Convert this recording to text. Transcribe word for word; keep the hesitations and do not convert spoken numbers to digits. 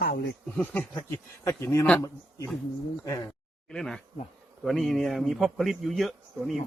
ข้าวเลย ถ้ากินถ้ากินนี่เนาะอิ่มเออเลยนะ ตัวนี้เนี่ยมีพบผลิตอยู่เยอะ ตัวนี้